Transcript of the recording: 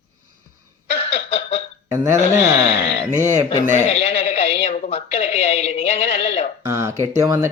എന്നാ തന്നെ നീ പിന്നെ കല്യാണമൊക്കെ കഴിഞ്ഞ് നമുക്ക് മക്കളൊക്കെ ആയില്ലേ? നീ അങ്ങനെ അല്ലല്ലോ. ആ, കെട്ടിയോൻ വന്നിട്ട്.